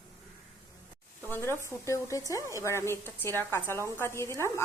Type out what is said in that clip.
তো বন্ধুরা ফুটে উঠেছে। এবার আমি একটা চেরা কাঁচা লঙ্কা দিয়ে দিলাম।